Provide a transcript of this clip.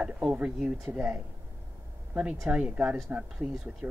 Over you today. Let me tell you, God is not pleased with your